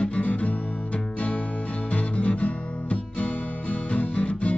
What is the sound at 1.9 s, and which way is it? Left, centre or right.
Guitar, left.